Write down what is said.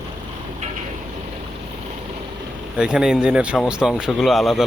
এইখানে ইঞ্জিনের সমস্ত অংশগুলো আলাদা।